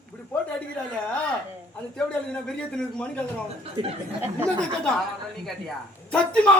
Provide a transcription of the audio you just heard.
இப்படி போட்டு அடிக்கிறாளே, அந்த தேவடியாளுக்கு என்ன வெறியத்துல இருக்குமான்னு கேக்குறான். உண்மையை கேட்டான். நீ கேட்டியா? சத்தியமா.